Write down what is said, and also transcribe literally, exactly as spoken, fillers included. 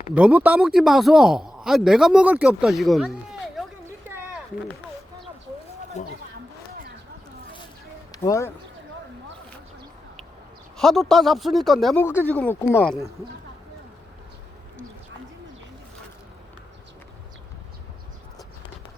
너무 따먹지 마소. 아, 내가 먹을 게 없다, 지금. 아니, 여기 밑에 이거 오천 원 보이는 거는 내가 안 보이는 건 안 따서. 어? 하도 따 잡수니까 내 먹을 게 지금 없구만.